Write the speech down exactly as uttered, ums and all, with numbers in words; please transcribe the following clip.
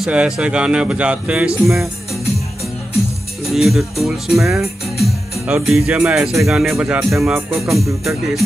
ऐसे गाने बजाते हैं इसमें वीडियो टूल्स में और डीजे में ऐसे गाने बजाते हैं। हम आपको कंप्यूटर की।